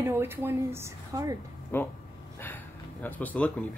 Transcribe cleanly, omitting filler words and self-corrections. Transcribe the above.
I know which one is hard. Well, you're not supposed to look when you